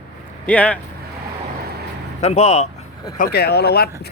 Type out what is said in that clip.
นี่ฮะ ท่านพ่อเขาแก่อรวัตร